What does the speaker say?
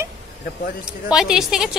এটা 35 থেকে 35 থেকে।